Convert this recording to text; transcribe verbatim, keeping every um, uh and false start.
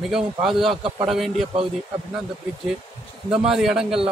மிகவும் பாதுகாக்கப்பட வேண்டிய பகுதி அப்படின்னா இந்த பிரிட்ஜு. இந்த மாதிரி இடங்கள்ல.